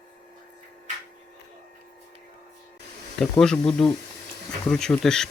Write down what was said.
Також буду вкручувати.